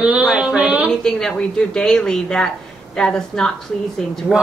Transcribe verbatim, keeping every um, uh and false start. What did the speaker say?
Right, for anything that we do daily that that is not pleasing to God.